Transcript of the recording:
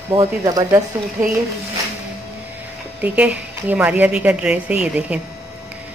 बहुत ही ज़बरदस्त सूट है ये, ठीक है। ये मारिया बी का ड्रेस है, ये देखें।